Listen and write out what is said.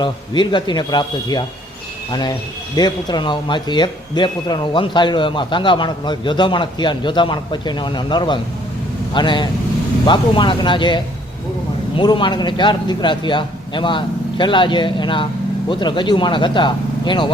વીરગતિને પ્રાપ્ત થયા અને બે પુત્રનોમાંથી એક બે પુત્રનો વંશ આવેલો, એમાં સાંગા માણકનો એક જોધા માણક થયા અને જોધા માણક પછીનો અને નરવંશ. અને બાપુ માણકના જે મુરુ માણકને ચાર દીકરા થયા, એમાં છેલ્લા જે એના પુત્ર ગજુ માણક હતા એનો.